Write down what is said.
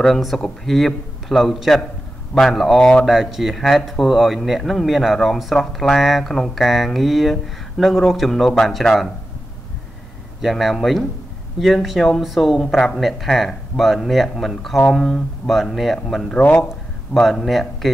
រឹងសុខភាពផ្លូវចិត្តបានល្អ ដែលជាហេតុធ្វើឲ្យអ្នកនឹងមានអារម្មណ៍ស្រស់ថ្លាក្នុងការងារ និងរកចំណូលបានច្រើន។ យ៉ាងណាមិញ យើងខ្ញុំសូមប្រាប់អ្នកថា បើអ្នកមិនខំ បើអ្នកមិនរក បើអ្នកគេ